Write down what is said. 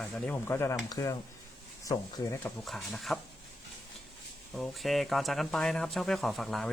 หลังจากนี้ผมก็จะนำเครื่อง ส่งคืนให้กับลูกค้านะครับ โอเค ก่อนจากกันไปนะครับ ช่างเป้ขอฝากร้านไว้